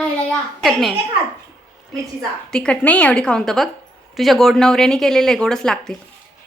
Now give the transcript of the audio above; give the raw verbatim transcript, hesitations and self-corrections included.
तिखट नाही. मिरचीचा. तिखट नाही एवढी खाऊन तर बघ, तुझ्या गोड नवऱ्याने केलेले गोडच लागतील.